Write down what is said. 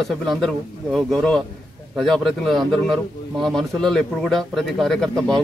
సభ్యులు అందరూ, గౌరవ ప్రజాప్రతినిధులు అందరూ ఉన్నారు. మా మనసులలో ఎప్పుడు కూడా ప్రతి కార్యకర్త బాగు.